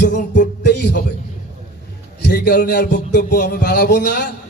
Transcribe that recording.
অংশগ্রহণ করতেই হবে। সেই কারণে আর বক্তব্য আমি বাড়াবো না।